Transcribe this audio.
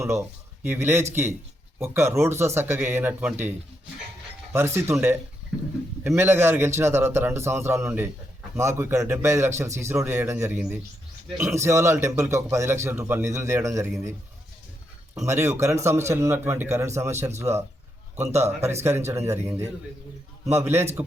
లో ఈ విలేజ్కి ఒక్క రోడ్డు చక్కగా వేయనటువంటి పరిస్థితి ఉండే. ఎమ్మెల్యే గారు గెలిచిన తర్వాత 2 సంవత్సరాల నుండి మాకు ఇక్కడ 75 లక్షలు సీసీ రోడ్డు వేయడం జరిగింది. సేవాలాల్ టెంపుల్కి ఒక 10 లక్షల రూపాయలు నిధులు తీయడం జరిగింది. మరియు కరెంట్ సమస్యలు ఉన్నటువంటి కరెంట్ సమస్యలు కొంత పరిష్కరించడం జరిగింది. మా విలేజ్కు.